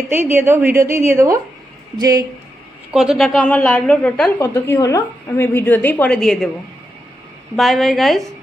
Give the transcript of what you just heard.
এতেই দিয়ে দেবো, ভিডিওতেই দিয়ে দেবো যে কত টাকা আমার লাগলো টোটাল, কত কী হলো, আমি ভিডিওতেই পরে দিয়ে দেবো। Bye bye guys.